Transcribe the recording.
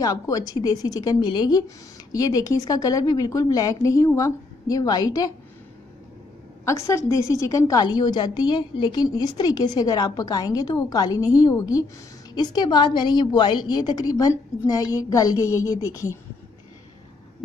आपको अच्छी देसी चिकन मिलेगी। ये देखिए, इसका कलर भी बिल्कुल ब्लैक नहीं हुआ, ये वाइट है। अक्सर देसी चिकन काली हो जाती है, लेकिन इस तरीके से अगर आप पकाएंगे तो वो काली नहीं होगी। इसके बाद मैंने ये बॉयल, ये तकरीबन ये गल गई है, ये देखिए।